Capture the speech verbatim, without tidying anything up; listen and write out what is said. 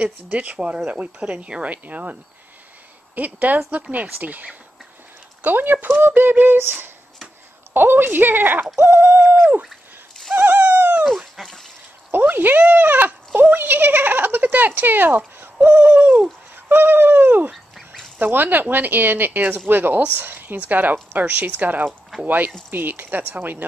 It's ditch water that we put in here right now, and it does look nasty. Go in your pool, babies. Oh, yeah. Ooh! Ooh! Oh, yeah! Oh, yeah! Look at that tail. Ooh! Ooh! The one that went in is Wiggles. He's got a, or she's got a white beak. That's how we know.